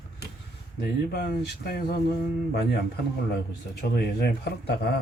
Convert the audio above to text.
근데 일반 식당에서는 많이 안 파는 걸로 알고 있어요. 저도 예전에 팔았다가.